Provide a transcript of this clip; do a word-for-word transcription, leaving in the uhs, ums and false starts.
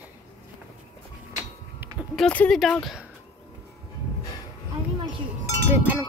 Go to the dog. I need my shoes. I don't.